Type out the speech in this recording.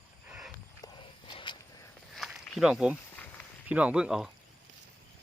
พี่น้องผม พี่น้องเบิ่งเอา